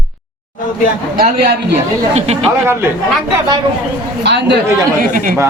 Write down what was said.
ચાલુ આવી ગયા. હાલે ખાલી. અંદર.